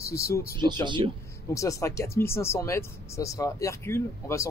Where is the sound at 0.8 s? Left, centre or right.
Centre.